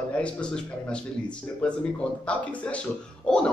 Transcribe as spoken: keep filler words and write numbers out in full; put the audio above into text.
E as pessoas ficarem mais felizes. Depois você me conta, tá? O que você achou? Ou não.